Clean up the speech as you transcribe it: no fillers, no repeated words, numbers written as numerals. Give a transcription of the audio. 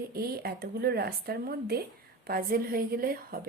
এই এতগুলো রাস্তার মধ্যে পাজেল হয়ে গেলে হবে।